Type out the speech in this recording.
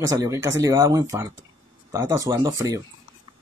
Que salió que casi le iba a dar un infarto. Estaba hasta sudando frío.